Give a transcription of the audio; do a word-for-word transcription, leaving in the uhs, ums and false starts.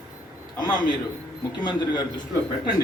అమ్మ, మీరు ముఖ్యమంత్రి గారి దృష్టిలో పెట్టండి.